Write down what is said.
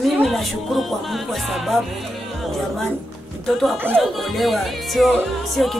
Mimi nashukuru kwa Mungu kwa sababu jamani, mtoto wa kwanza kuolewa sio.